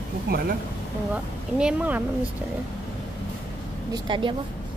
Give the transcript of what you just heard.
Mau kemana? Enggak. Ini emang lama Mister ya? Di tadi apa?